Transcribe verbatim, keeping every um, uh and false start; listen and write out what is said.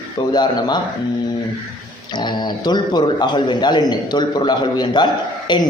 இப்போ உதாரணமாக தொல்பொருள் அகழ்வு என்றால் என்ன? தொல்பொருள் அகழ்வு என்றால் என்ன?